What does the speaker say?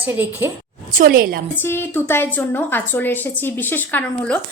রেখে চলে এলাম তুতাইয়ের জন্য। আর চলে এসেছি বিশেষ কারণ হলো